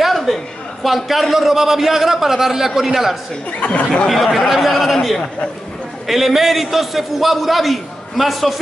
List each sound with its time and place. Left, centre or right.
0.0 s a sound: centre
0.8 s a man's voice: centre
3.5 s speech: left
4.1 s a man's voice: centre